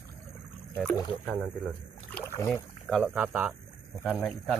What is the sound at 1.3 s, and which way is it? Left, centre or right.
Speech, centre.